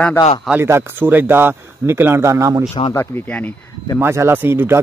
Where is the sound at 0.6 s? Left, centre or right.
Right.